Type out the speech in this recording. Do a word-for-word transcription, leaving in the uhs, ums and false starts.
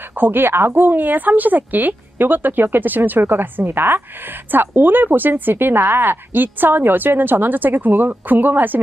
거기 아궁이의 삼시세끼, 이것도 기억해 주시면 좋을 것 같습니다. 자, 오늘 보신 집이나 이천 여주에는 전원주택이 궁금, 궁금하시면